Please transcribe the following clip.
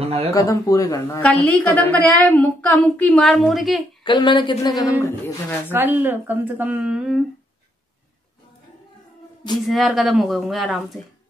कदम पूरे करना है। कल ही कदम करे आए, मुक्का मुक्की मार मोर के। कल मैंने कितने कदम कर लिए थे वैसे? कल कम से कम 20,000 कदम हो गए होंगे आराम से।